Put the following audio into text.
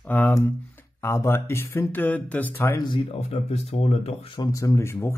Aber ich finde, das Teil sieht auf der Pistole doch schon ziemlich wuchtig.